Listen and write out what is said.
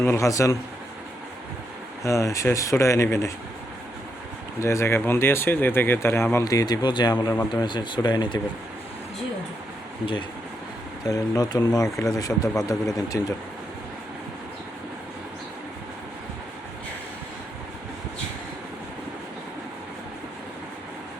হাসান, হ্যাঁ, সে ছুড়াই নেবে না। যে জায়গায় বন্দি আছে যে থেকে তার আমল দিয়ে দিব, যে আমলের মাধ্যমে সে ছুড়াই নিতে পারবে। জি হুজুর। জি, তাহলে নতুন মহাখিলাতে সদ্য বাধ্য করে দেন তিনজন।